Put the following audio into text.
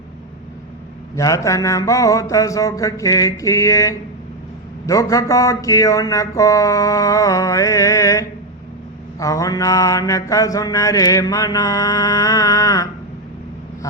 जतन बहुत सुख के किए, दुख को कियो न कोय। कहो नानक सुन रे मना।